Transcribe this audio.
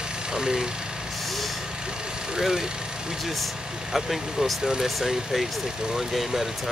I mean, really, I think we're going to stay on that same page, taking one game at a time.